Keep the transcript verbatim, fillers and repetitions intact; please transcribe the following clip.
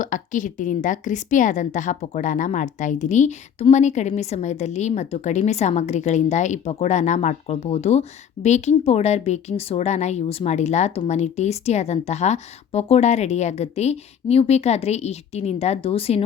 ಅಕ್ಕಿ ಹಿಟ್ಟಿನಿಂದ ಕ್ರಿಸ್ಪಿ ಆದಂತಹ ಪಕೋಡಾನ ಮಾಡ್ತಾ ಇದ್ದೀನಿ. ತುಂಬಾ ಕಡಿಮೆ ಸಮಯದಲ್ಲಿ ಮತ್ತು ಕಡಿಮೆ ಸಾಮಗ್ರಿಗಳಿಂದ ಈ ಪಕೋಡಾನ ಮಾಡ್ಕೊಳ್ಬಹುದು. Baking powder, baking ಸೋಡಾನ use ಮಾಡಿಲ್ಲ. ತುಂಬಾ ಟೇಸ್ಟಿ ಆದಂತಹ ಪಕೋಡ ರೆಡಿಯಾಗುತ್ತೆ. ನೀವು ಬೇಕಾದರೆ ಈ ಹಿಟ್ಟಿನಿಂದ ದೋಸೆನೂ.